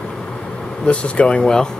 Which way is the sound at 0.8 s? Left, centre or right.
Left.